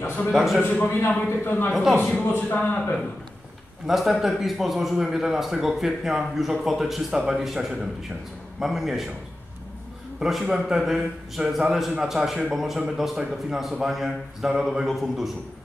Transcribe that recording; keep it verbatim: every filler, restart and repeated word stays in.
Ja sobie Także- dobrze przypominam, Wojtek, to na komisji No dobrze. było czytane na pewno. Następne pismo złożyłem jedenastego kwietnia już o kwotę trzysta dwadzieścia siedem tysięcy. Mamy miesiąc. Prosiłem wtedy, że zależy na czasie, bo możemy dostać dofinansowanie z Narodowego Funduszu.